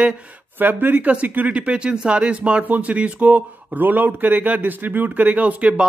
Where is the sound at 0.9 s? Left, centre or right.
Right.